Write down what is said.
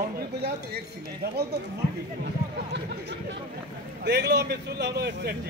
Boundary पे जाए तो एक सिंगल, डबल तो भूल गए। देख लो अमित, सुन लो हम लोग।